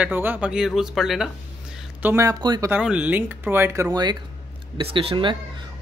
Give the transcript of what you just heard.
Set होगा, बाकी ये रूल्स पढ़ लेना। तो मैं आपको एक बता रहा हूँ, लिंक प्रोवाइड करूँगा एक डिस्क्रिप्शन में।